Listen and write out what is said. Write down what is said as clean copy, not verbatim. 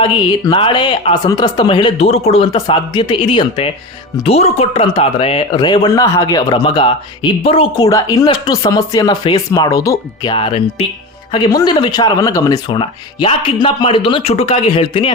ನಾಳೆ ಆ ಸಂತ್ರಸ್ತ ಮಹಿಳೆ ದೂರು ಕೊಡುವಂತ ಸಾಧ್ಯತೆ ಇದೆಯಂತೆ. ದೂರು ಕೊಟ್ರಂತಾದ್ರೆ ರೇವಣ್ಣ ಹಾಗೆ ಅವರ ಮಗ ಇಬ್ಬರೂ ಕೂಡ ಇನ್ನಷ್ಟು ಸಮಸ್ಯೆಯನ್ನ ಫೇಸ್ ಮಾಡೋದು ಗ್ಯಾರಂಟಿ. ಹಾಗೆ ಮುಂದಿನ ವಿಚಾರವನ್ನು ಗಮನಿಸೋಣ. ಯಾಕೆ ಕಿಡ್ನಾಪ್ ಮಾಡಿದ್ದು ಚುಟುಕಾಗಿ ಹೇಳ್ತೀನಿ.